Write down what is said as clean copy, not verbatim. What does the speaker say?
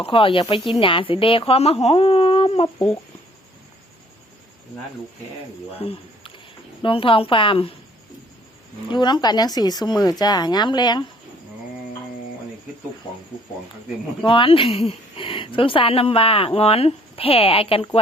คออยากไปกินหญ้าสิเดคอมาหอมมาปลุก ร้านลูกแท้อยู่ว่า ดวงทองฟาร์ม อยู่น้ำกันยังสี่สุมือจ้าย้ำแรง อ๋ออันนี้คือตุ๊กป่องตุ๊กป่องครับเต็มมือ งอน สงสารน้ำว่างอนแผ่ไอกันก